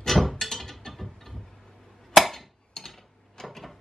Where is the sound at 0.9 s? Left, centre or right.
Centre.